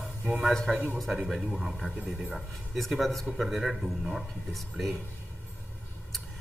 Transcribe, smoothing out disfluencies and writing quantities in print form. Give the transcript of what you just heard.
वो मैच खाएगी, वो सारी वैल्यू वहाँ उठा के दे देगा। इसके बाद इसको कर देना do not display.